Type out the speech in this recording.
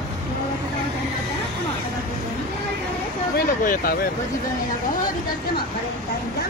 May Nagoya Tower. ご自分へのご褒美としてもバレンタイン。